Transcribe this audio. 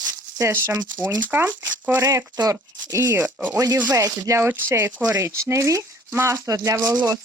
Це шампунька, коректор і олівець для очей коричневі, масло для волос.